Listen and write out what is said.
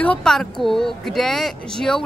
Parku, kde žijou.